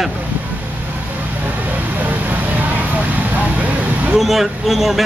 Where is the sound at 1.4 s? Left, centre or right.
Right.